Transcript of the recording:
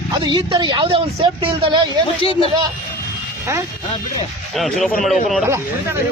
ಅದು ಈ ತರ ಯಾವುದೇ ಒಂದು ಸೇಫ್ಟಿ ಇಲ್ದಲೆ, ಏನು ಇಲ್ದಲೆ, ಓಪನ್ ಮಾಡಿ, ಓಪನ್ ಮಾಡಿ.